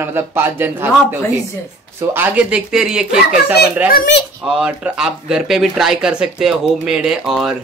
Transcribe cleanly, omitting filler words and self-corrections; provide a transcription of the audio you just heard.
मतलब 5 जन खा सकते हो केक। सो आगे देखते रहिए केक कैसा बन रहा है, और आप घर पे भी ट्राई कर सकते हैं, होम मेड है। और।